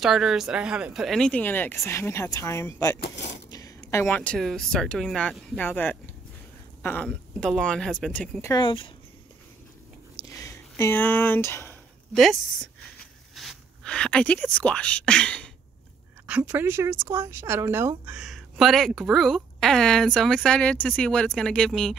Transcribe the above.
Starters that I haven't put anything in it because I haven't had time, but I want to start doing that now that the lawn has been taken care of. And this, I think it's squash. I'm pretty sure it's squash. I don't know, but it grew, and so I'm excited to see what it's going to give me.